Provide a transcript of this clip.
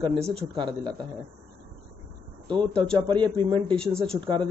करने से छुटकारा दिलाता है। तो त्वचा पर यह पिगमेंटेशन से छुटकारा।